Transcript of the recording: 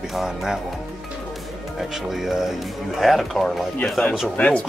Behind that one. Actually, you had a car like that. That was a real